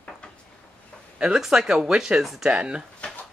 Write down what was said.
It looks like a witch's den.